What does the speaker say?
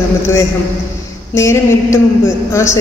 മൃതദേഹം. നേരം ഇരുട്ടും മുമ്പ് ആ.